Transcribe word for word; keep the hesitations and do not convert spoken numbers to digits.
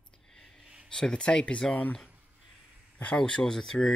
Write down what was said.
So the tape is on, the hole saws are through.